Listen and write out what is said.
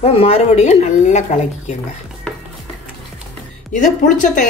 இப்போ மறுபடியும் நல்லா கலக்கிக்கோங்க. இது புளிச்ச தயிர்.